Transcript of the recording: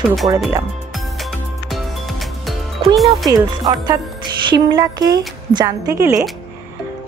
শুরু করে দিলাম। Queen of hills অর্থাৎ সিমলাকে জানতে গেলে।